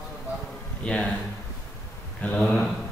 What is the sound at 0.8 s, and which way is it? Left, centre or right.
Speech, centre.